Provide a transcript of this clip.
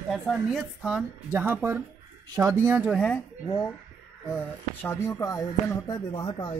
ऐसा नियत स्थान जहाँ पर शादियाँ जो हैं वो शादियों का आयोजन होता है, विवाह का।